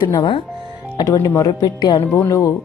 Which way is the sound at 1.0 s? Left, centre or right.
Left.